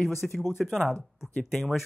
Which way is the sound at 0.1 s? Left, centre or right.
Centre.